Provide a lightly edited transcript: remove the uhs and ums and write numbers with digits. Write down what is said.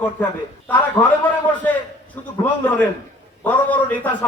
করতে হবে। তারা ঘরে ঘরে বসে শুধু ভুল ধরেন, বড় বড় নেতা।